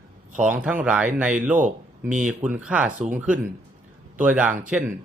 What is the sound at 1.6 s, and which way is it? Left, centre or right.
Speech, right.